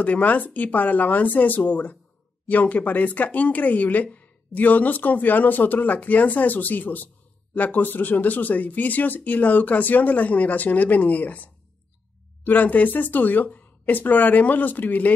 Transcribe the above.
Demás y para el avance de su obra. Y aunque parezca increíble, Dios nos confió a nosotros la crianza de sus hijos, la construcción de sus edificios y la educación de las generaciones venideras. Durante este estudio, exploraremos los privilegios.